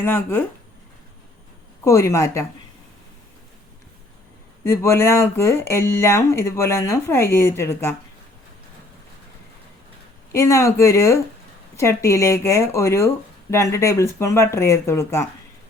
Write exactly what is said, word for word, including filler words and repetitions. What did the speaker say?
നമുക്ക് കോരി മാറ്റാം. ഇതുപോലെ നമുക്ക് എല്ലാം ഇതുപോലെ ഒന്ന് ഫ്രൈ ചെയ്തിട്ടെടുക്കാം. ഇനി നമുക്കൊരു ചട്ടിയിലേക്ക് ഒരു രണ്ട് table spoon butter ചേർത്ത് കൊടുക്കാം.